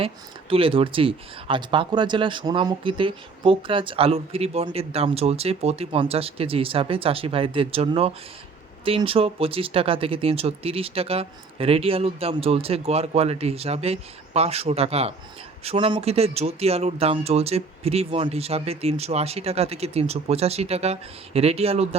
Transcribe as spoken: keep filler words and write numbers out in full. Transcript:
তুলে ধরছি। আজ বাঁকুড়া জেলার সোনামুখীতে পোখরাজ আলুর ফ্রি বন্ডের দাম চলছে প্রতি পঞ্চাশ কেজি হিসাবে চাষি ভাইদের জন্য তিনশো পঁচিশ টাকা থেকে তিনশো তিরিশ টাকা। রেডি আলুর দাম চলছে গড় কোয়ালিটি হিসাবে পাঁচশো টাকা। সোনামুখীতে জ্যোতি আলুর দাম চলছে ফ্রি বন্ড হিসাবে তিনশো আশি টাকা থেকে তিনশো পঁচাশি টাকা। রেডি আলুর দাম।